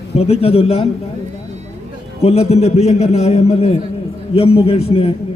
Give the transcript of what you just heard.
പ്രതിജ്ഞ ചൊല്ലാൻ കൊല്ലത്തിന്റെ പ്രിയങ്കരനായ MLA M മുകേഷിനെ.